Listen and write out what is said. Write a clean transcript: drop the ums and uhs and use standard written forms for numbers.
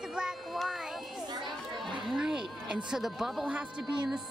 The black line. Right, and so the bubble has to be in the